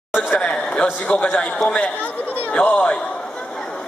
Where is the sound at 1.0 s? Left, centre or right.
Left.